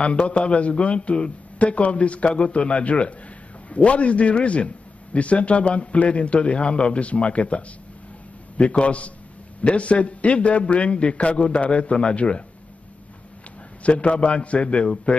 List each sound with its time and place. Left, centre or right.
0.0 s a man's voice: left
13.8 s a man's voice: left